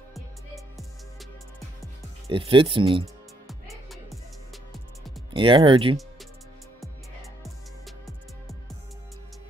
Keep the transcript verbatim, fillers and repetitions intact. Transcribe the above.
It fits. It fits me. Yeah, I heard you.